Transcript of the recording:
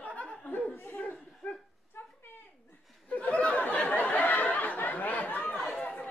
Tuck 'em in.